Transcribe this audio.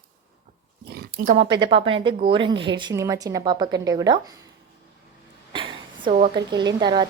ఇంకా మా పెద్ద పాపనైతే ఘోరంగా ఏడ్చింది మా చిన్న పాప కంటే కూడా. సో అక్కడికి వెళ్ళిన తర్వాత.